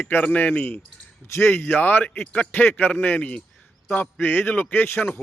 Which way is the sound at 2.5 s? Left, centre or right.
Left.